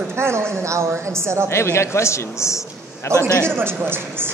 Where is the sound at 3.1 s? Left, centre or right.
Right.